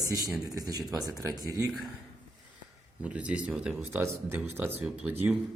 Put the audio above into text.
Січня 2023 рік. Буду здійснювати дегустацію плодів.